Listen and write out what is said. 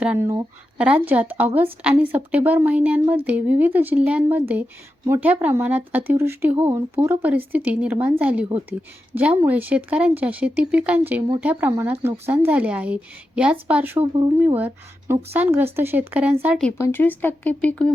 मित्रांनो, राज्यात ऑगस्ट आणि सप्टेंबर महिन्यांमध्ये विविध जिल्ह्यांमध्ये मोठ्या प्रमाणात अतिवृष्टी होऊन पूरपरिस्थिती निर्माण झाली होती, ज्यामुळे शेतकऱ्यांच्या शेतीपिकांचे मोठ्या प्रमाणात नुकसान झाले आहे. याच पार्श्वभूमीवर नुकसानग्रस्त शेतकऱ्यांसाठी 25% पीक विमा.